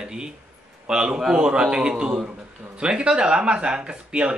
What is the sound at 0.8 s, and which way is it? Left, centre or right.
Speech, centre.